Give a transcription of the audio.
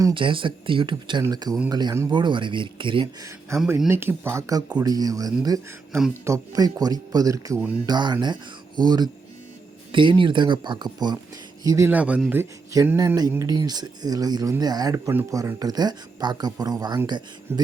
Jayasakthi YouTube சேனலுக்கு உங்களை அன்போடு வரவேற்கிறேன். நம்ம இன்றைக்கி பார்க்கக்கூடிய நம் தொப்பை குறைப்பதற்கு உண்டான ஒரு தேநீர் தாங்க பார்க்க போகிறோம். இதில் என்னென்ன இன்க்ரீடியன்ஸ் இதில் ஆட் பண்ண போகிறோன்றதை பார்க்க போகிறோம் வாங்க.